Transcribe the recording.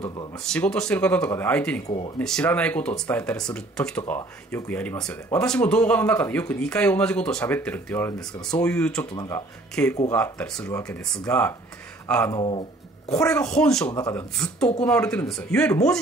だと思います。仕事してる方とかで相手にこうね、知らないことを伝えたりする時とかはよくやりますよね。私も動画の中でよく2回同じことを喋ってるって言われるんですけど、そういうちょっとなんか傾向があったりするわけですが、これが本書の中ではずっと行われてるんですよ。いわゆる文字